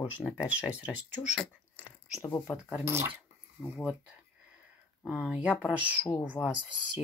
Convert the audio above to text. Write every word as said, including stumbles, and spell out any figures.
Больше на пять-шесть растюшек, чтобы подкормить. Вот. Я прошу вас всех.